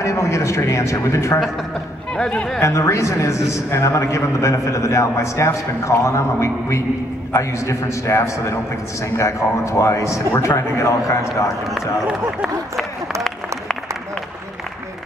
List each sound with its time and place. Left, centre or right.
0.0 s a man's voice: left
2.1 s speech: centre
2.6 s a man's voice: left